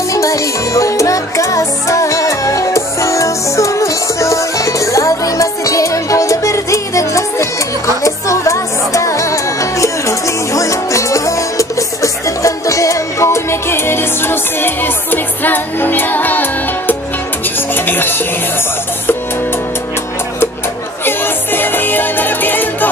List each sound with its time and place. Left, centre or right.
0.1 s music: left
21.0 s music: left